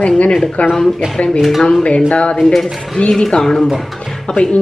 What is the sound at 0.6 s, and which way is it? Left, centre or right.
Speech, left.